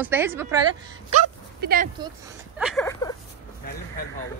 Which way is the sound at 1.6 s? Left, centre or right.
Right.